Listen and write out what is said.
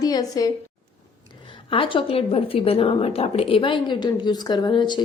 હશે. આ ચોકલેટ બરફી બનાવવા માટે આપણે એવા ઇન્ગ્રેડિયન્ટ યુઝ કરવાના છે.